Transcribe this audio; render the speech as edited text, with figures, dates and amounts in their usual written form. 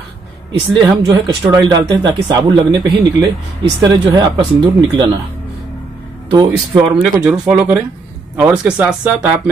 इसलिए हम जो है कस्टर्ड ऑयल डालते हैं ताकि साबुन लगने पे ही निकले, इस तरह जो है आपका सिंदूर निकला ना। तो इस फॉर्मूले को जरूर फॉलो करें। और इसके साथ साथ आप।